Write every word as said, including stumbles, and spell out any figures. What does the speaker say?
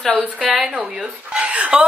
Nuestra búsqueda de novios.